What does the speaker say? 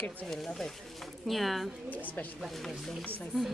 Kids will love it. Yeah. Especially the nice.